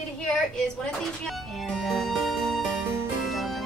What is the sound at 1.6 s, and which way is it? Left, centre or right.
Music, centre.